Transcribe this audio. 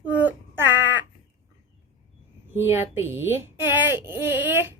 อุตา เฮียตี๋ เออี